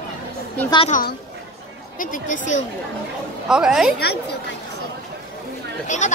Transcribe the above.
棉花糖，一滴都燒唔完。 OK。而家照繼續燒。應該。